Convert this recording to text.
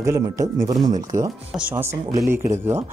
അകലമിട്ട് നിവർന്നു നിൽക്കുക. ശ്വാസം ഉള്ളിലേക്ക് എടുക്കുക.